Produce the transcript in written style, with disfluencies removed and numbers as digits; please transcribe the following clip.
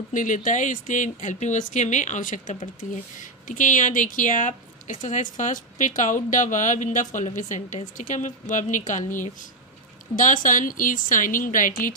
नहीं लेता है, इसलिए हेल्पिंग वर्ब्स की हमें आवश्यकता पड़ती है। ठीक है, यहाँ देखिए आप exercise first, pick out the verb in the following sentence. ठीक है, हमें वर्ब निकालनी है। The sun is shining brightly.